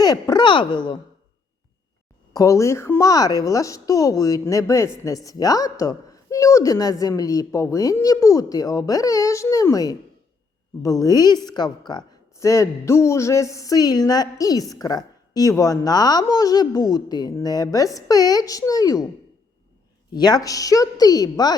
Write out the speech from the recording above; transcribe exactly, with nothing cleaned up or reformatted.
Це правило. Коли хмари влаштовують небесне свято, люди на землі повинні бути обережними. Блискавка – це дуже сильна іскра, і вона може бути небезпечною. Якщо ти бачиш